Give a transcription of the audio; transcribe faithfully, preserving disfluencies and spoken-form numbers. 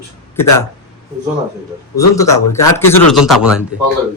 কিতা? ওজন আছে এটা। ওজন তো তাবো, আট কেজির ওজন তাবো না। ভালো।